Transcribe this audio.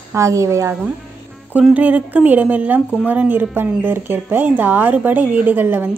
ஆகியவையாகும். குன்றிருக்கும் இடமெல்லாம் குமரன் இருப்பான் என்பதற்கேற்ப இந்த 6 படை வீடுகளில் வந்து